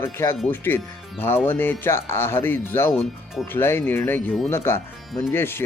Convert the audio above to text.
गोष्टीत भावनेच्या आहारी जाऊन कुठलाही निर्णय घेऊ नका. म्हणजे.